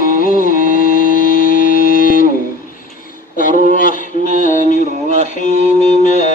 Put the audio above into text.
الرحمن الرحيم.